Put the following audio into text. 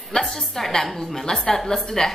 Let's just start that movement. Let's do that.